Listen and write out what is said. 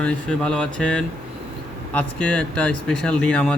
নিশ্চয়ই ভালো আছেন। আজকে একটা স্পেশাল দিন।